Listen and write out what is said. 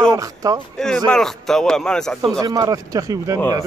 Marra nxeṭṭa. Marra nxeṭṭa, wah, marra nesɛeddu. Temẓi marra tekka x iwdan.